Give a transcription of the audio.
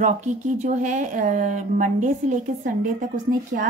Rocky की जो है मंडे से लेकर संडे तक उसने क्या